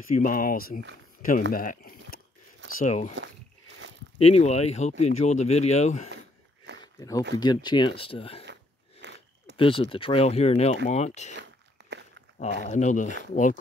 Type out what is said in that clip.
A few miles and coming back. So anyway, hope you enjoyed the video and hope you get a chance to visit the trail here in Elkmont. I know the